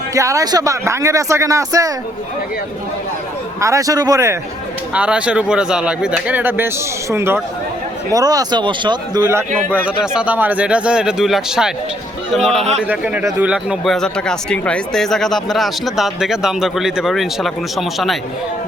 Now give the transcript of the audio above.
কি 250 ভাঙে বেচা কেনা আছে? 250-র উপরে, 250-র উপরে যাওয়া লাগবে। দেখেন এটা বেশ সুন্দর, বড় আছে অবশ্য। 2,90,000 টাকা সাদা মারে, যেটা আছে এটা 2,60,000। তো মোটামুটি দেখেন এটা 2,90,000 টাকা আস্কিং প্রাইস। তো এই জায়গাতে আপনারা আসলে দাঁত দেখে দাম দর করে নিতে পারবেন ইনশাল্লাহ, কোনো সমস্যা নাই।